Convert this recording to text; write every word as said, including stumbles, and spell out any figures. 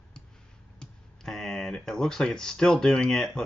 And it looks like it's still doing it.